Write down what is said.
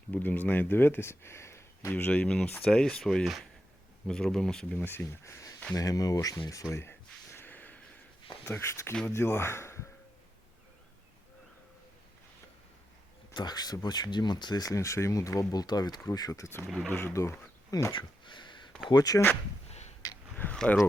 Будемо з нею дивитись. І вже іменно з цієї сої ми зробимо собі насіння. Не ГМОшної сої. Так що такі от діла. Так, що бачу, Діма, це якщо він ще йому два болта відкручувати, це буде дуже довго. Ну нічого. Хоче, хай робить.